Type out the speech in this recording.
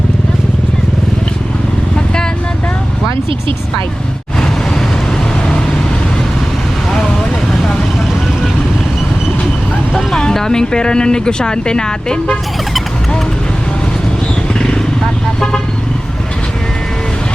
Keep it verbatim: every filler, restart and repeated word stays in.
Magkano daw? one six six five. Ito na. Ang daming pera ng negosyante natin. Ay. Bata.